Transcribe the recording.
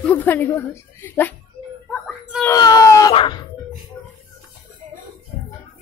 来。